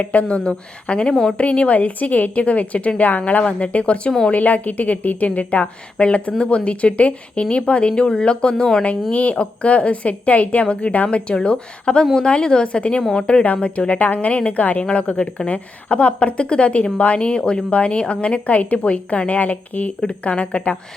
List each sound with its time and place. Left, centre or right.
0.0 s a woman's voice: left
1.1 s speech: centre
1.4 s a woman's voice: left
9.1 s a woman's voice: left
13.0 s a woman's voice: centre
13.2 s a woman's voice: left